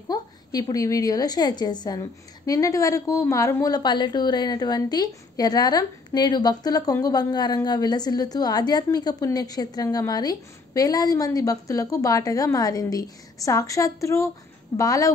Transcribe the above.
ఇప్పుడు ఈ వీడియోలో షేర్ చేశాను. నిన్నటి వరకు మారుమూల పల్లెటూరైనటువంటి ఎర్రారం నేడు భక్తుల కొంగు బంగారంగా విలసిల్లుతూ ఆధ్యాత్మిక పుణ్యక్షేత్రంగా మారి వేలాది మంది భక్తులకు బాటగా మారింది. సాక్షాత్తు బాల.